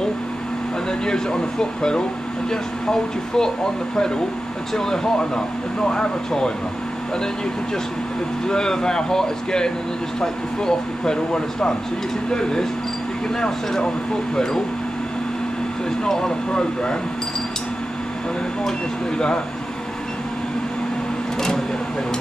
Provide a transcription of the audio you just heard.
And then use it on the foot pedal and just hold your foot on the pedal until they're hot enough and not have a timer. And then you can just observe how hot it's getting and then just take your foot off the pedal when it's done. So you can do this. You can now set it on the foot pedal so it's not on a program. And then if I just do that, I don't want to get the pedal.